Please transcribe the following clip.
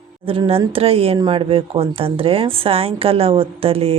ಅದ್ರ ನಂತರ ಏನು ಮಾಡಬೇಕು ಅಂತಂದರೆ, ಸಾಯಂಕಾಲ ಹೊತ್ತಲ್ಲಿ.